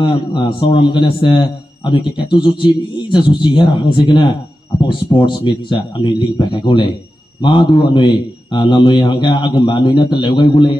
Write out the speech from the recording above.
Sauram gene se, anui kekat tu zuchi mi ze zuchi hera hang ziegene, apau sports meet ze anui ling pa kai kau lei. Mâ du anui, nangnui hangge a gumbe anui ne teleu gai gu lei,